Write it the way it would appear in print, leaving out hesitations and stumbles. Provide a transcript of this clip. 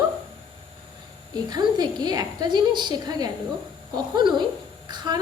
এখান থেকে একটা জিনিস শেখা গেল, কখনোই খারাপ।